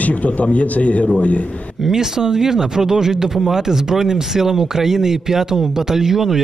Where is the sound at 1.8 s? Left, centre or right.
Centre.